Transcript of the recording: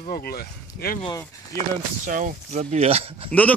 W ogóle, nie? Bo jeden strzał zabija. No.